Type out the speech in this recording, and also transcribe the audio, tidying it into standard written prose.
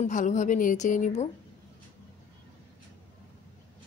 ভালোভাবে নেড়েচেড়ে নিব।